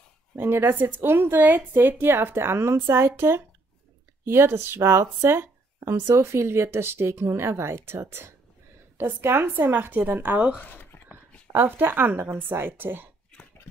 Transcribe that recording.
Wenn ihr das jetzt umdreht, seht ihr auf der anderen Seite hier das Schwarze, um so viel wird der Steg nun erweitert. Das Ganze macht ihr dann auch auf der anderen Seite.